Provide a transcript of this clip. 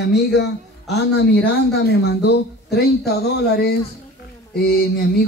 Amiga Ana Miranda me mandó $30. Mi amigo.